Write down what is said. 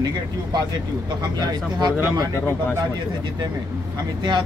Negative positive, तो हम यहाँ इत्तेहाद के माने भी बता दिए थे जितने में हम इत्तेहाद।